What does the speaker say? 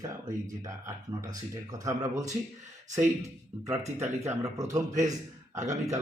ওই যেটা 8-9টা সিটের কথা আমরা বলছি, সেই প্রার্থী তালিকা আমরা প্রথম ফেজ আগামীকাল।